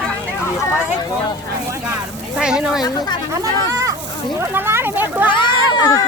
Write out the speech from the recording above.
ใส่ให้หน่อย มาลาไปแม่ครัว